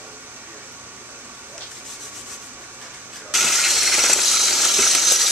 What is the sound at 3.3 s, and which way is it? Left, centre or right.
Ratchet, centre.